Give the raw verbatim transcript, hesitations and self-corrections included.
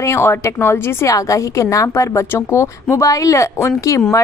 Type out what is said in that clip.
और टेक्नोलॉजी से आगाही के नाम पर बच्चों को मोबाइल उनकी।